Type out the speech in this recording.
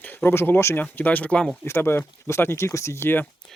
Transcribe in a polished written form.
Робиш оголошення, кидаєш в рекламу, і в тебе в достатній кількості є.